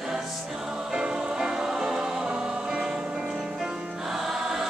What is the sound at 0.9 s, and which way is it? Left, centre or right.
Music, right.